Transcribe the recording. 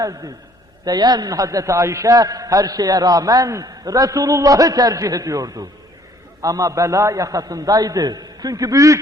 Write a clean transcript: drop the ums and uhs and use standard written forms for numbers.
Diyen Hazreti Ayşe her şeye rağmen Resulullah'ı tercih ediyordu. Ama bela yakasındaydı. Çünkü büyük